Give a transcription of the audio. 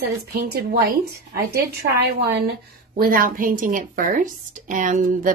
That is painted white. I did try one without painting it first, and the